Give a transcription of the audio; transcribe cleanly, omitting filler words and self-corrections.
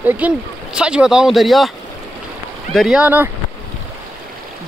लेकिन सच बताऊं दरिया ना।